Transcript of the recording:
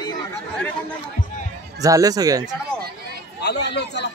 झालं सगळ्यांचं.